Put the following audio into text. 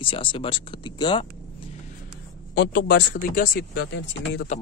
Kisi AC baris ketiga. Untuk baris ketiga seat beltnya di sini tetap.